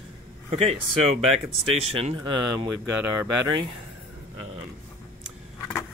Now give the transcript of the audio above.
Okay, so back at the station, we've got our battery.